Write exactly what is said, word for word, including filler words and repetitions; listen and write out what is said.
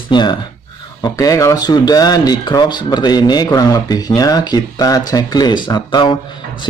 Oke, kalau sudah di crop seperti ini, kurang lebihnya kita checklist atau.